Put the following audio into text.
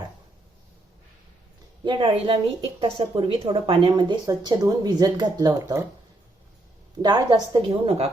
या डाळीला मी 1 तासापूर्वी थोडं पाण्यामध्ये स्वच्छ धुवून भिजत घातलं होतं. डाळ जास्त घेऊ नका.